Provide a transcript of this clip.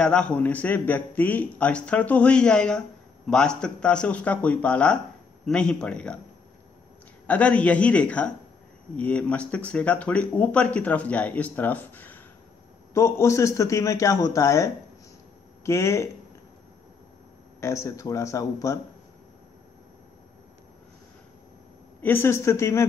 ज़्यादा होने से व्यक्ति अस्थिर तो हो ही जाएगा, वास्तविकता से उसका कोई पाला नहीं पड़ेगा। अगर यही रेखा, ये मस्तिष्क रेखा थोड़ी ऊपर की तरफ जाए इस तरफ, तो उस स्थिति में क्या होता है कि ऐसे थोड़ा सा ऊपर, इस स्थिति में।